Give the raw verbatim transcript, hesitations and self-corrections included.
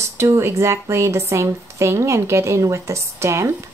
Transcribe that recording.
Do exactly the same thing and get in with the stamp.